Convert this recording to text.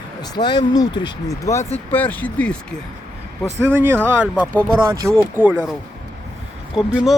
Слайм внутрішній, 21 диски, посилені гальма помаранчевого кольору. Комбінована.